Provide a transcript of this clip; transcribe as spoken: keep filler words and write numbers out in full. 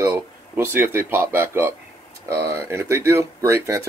So we'll see if they pop back up. Uh, and if they do, great, fantastic.